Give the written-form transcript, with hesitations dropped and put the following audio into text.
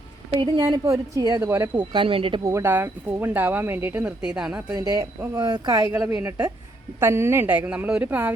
അപ്പോൾ ഇത് ഞാനിപ്പോൾ ഒരു ചീര ഇതുപോലെ പൂക്കാൻ വേണ്ടിയിട്ട് പൂവുണ്ടാവാൻ വേണ്ടിയിട്ട് നിർത്തിയതാണ്. അപ്പോൾ ഇതിന്റെ കായ്കൾ വീണിട്ട് തന്നെ ഉണ്ടായിരിക്കും. നമ്മളൊരു പ്രാവശ്യം.